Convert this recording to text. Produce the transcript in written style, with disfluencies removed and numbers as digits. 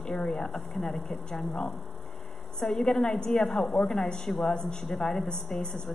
Area of Connecticut General. So you get an idea of how organized she was, and she divided the spaces with